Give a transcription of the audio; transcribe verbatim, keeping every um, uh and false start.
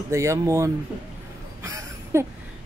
Diamond.